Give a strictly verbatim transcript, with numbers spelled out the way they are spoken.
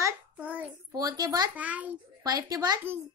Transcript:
Four, four के बाद? Five, five के बाद?